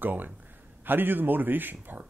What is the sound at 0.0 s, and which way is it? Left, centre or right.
Speech, right.